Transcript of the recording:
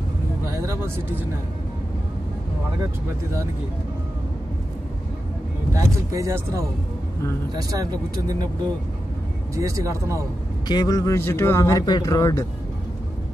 నువ్వు హైదరాబాద్ సిటిజన్, నువ్వు అడగచ్చు ప్రతి దానికి. నువ్వు ట్యాక్సులు పే చేస్తున్నావు, రెస్టారెంట్లో కూర్చొని తిన్నప్పుడు GST కడుతున్నావు. Cable bridge to Ameerpet road.